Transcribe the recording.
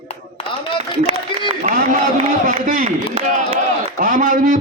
Aam Aadmi party, Aam Aadmi.